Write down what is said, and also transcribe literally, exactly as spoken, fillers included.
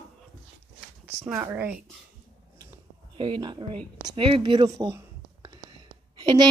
It's not right. Very not right. It's very beautiful. And then.